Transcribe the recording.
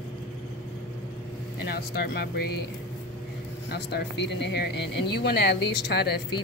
And I'll start my braid. I'll start feeding the hair in. And you want to at least try to feed